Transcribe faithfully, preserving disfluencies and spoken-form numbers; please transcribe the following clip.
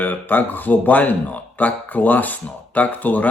Так глобально, так класно, так толерантно.